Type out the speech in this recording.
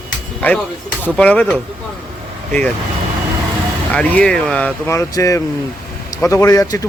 আরে সুপার হবে তো? ঠিক আছে। আর ইয়ে তোমার হচ্ছে কত করে যাচ্ছে একটু?